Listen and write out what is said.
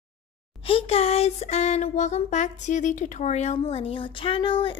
Hey guys, and welcome back to the Tutorial Millennial channel.